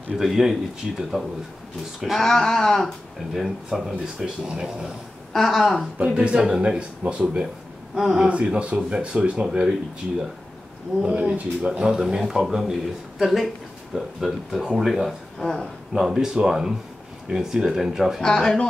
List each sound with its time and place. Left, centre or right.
0.1 s speech: centre
2.1 s speech: centre
3.3 s a man's voice: centre
5.3 s a man's voice: centre
5.9 s speech: right
8.3 s a man's voice: right; by 14.6 s centre
14.6 s speech: centre
14.9 s a man's voice: centre
15.3 s speech: centre
15.9 s speech: centre
18.2 s speech: centre